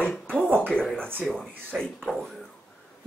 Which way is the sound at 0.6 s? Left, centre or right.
Centre.